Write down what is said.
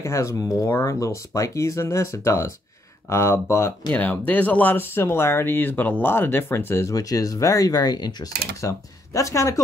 It has more little spikies than this. It does. But, you know, there's a lot of similarities, but a lot of differences, which is very, very interesting. So that's kind of cool.